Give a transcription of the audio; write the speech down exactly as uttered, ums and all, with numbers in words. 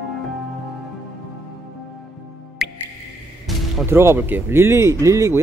한번 들어가 볼게요. 릴리, 릴리고요.